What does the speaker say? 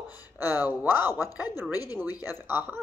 Wow, what kind of reading we have?